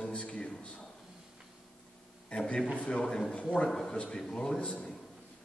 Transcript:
Skills. And people feel important because people are listening.